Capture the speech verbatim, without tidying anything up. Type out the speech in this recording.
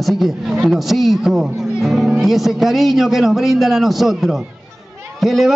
Así que los hijos y ese cariño que nos brindan a nosotros, que le va.